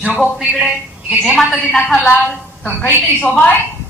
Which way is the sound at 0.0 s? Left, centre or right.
Centre.